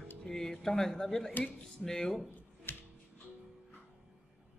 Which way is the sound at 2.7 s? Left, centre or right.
Left.